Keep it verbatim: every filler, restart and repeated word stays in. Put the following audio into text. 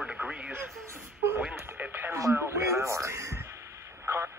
Degrees. Winds at ten miles an hour. Car.